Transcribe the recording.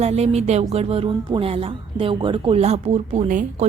आले मी देवगडवरून पुण्याला. देवगड, कोल्हापूर, पुणे.